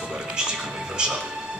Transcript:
Gospodarki ściekowej Warszawy.